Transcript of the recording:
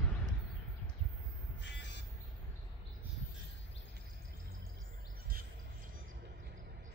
(no speech)